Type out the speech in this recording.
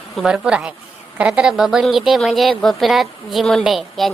भरपूर आहे. खरं तर बबन गीते म्हणजे गोपीनाथजी मुंडे.